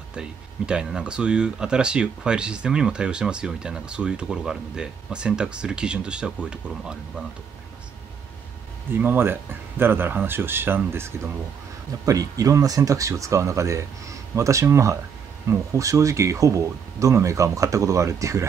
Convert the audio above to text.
ったりみたいな、なんかそういう新しいファイルシステムにも対応してますよみたいな、なんかそういうところがあるので、まあ、選択する基準としてはこういうところもあるのかなと思います。で、今までだらだら話をしたんですけども、やっぱりいろんな選択肢を使う中で、私もまあもう正直ほぼどのメーカーも買ったことがあるっていうぐらい。